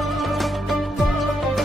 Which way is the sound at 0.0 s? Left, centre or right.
Centre.